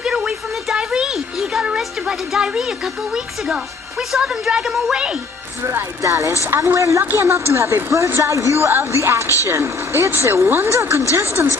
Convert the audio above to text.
Get away from the Dirae. He got arrested by the Dirae a couple weeks ago. We saw them drag him away. That's right, Dallas, and we're lucky enough to have a bird's eye view of the action. It's a wonder contestants